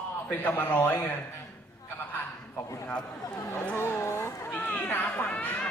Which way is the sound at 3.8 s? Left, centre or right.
Left.